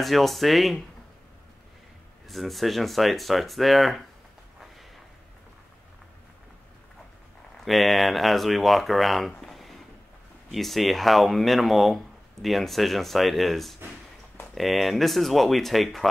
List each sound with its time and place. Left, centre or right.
0.0 s speech: centre
2.2 s speech: centre
7.6 s speech: centre